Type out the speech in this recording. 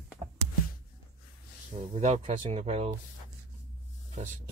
So without pressing the pedal, press it.